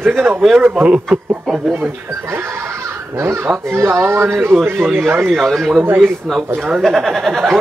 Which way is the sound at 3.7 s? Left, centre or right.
Right.